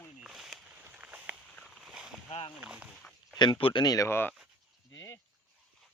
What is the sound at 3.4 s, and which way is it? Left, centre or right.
Speech, left.